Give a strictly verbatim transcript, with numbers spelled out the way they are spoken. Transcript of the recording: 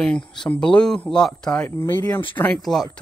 Some blue Loctite, medium strength Loctite.